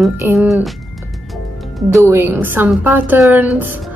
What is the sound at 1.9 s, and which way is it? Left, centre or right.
A woman's voice, centre.